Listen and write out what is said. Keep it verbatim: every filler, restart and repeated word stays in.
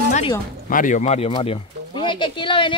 Mario. Mario, Mario, Mario. Dije que aquí lo venía.